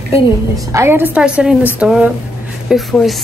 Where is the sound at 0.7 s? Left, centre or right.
Centre.